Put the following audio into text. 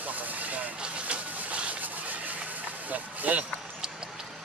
បោះចា។